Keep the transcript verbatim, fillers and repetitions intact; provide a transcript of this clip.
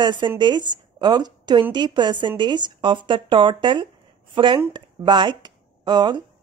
Percentage or twenty percentage of the total front, back or.